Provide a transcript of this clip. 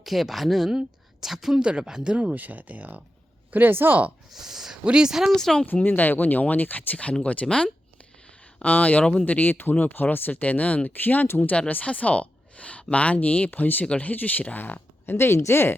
이렇게 많은 작품들을 만들어 놓으셔야 돼요. 그래서 우리 사랑스러운 국민다육은 영원히 같이 가는 거지만 여러분들이 돈을 벌었을 때는 귀한 종자를 사서 많이 번식을 해주시라. 근데 이제